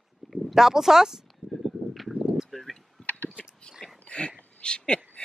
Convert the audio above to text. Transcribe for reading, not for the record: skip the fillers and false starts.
The applesauce? Baby.